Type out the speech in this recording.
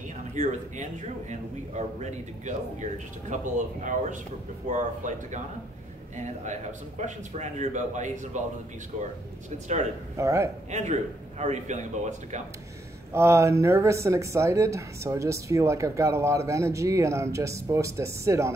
I'm here with Andrew, and we are ready to go. We are just a couple of hours before our flight to Ghana, and I have some questions for Andrew about why he's involved in the Peace Corps. Let's get started. All right. Andrew, how are you feeling about what's to come? Nervous and excited. So I just feel like I've got a lot of energy and I'm just supposed to sit on